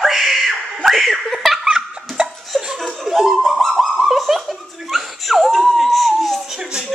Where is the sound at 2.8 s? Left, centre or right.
Centre.